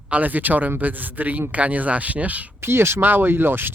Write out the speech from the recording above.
Ale wieczorem bez drinka nie zaśniesz. Pijesz małe ilości.